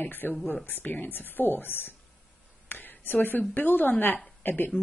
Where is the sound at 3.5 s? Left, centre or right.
Left.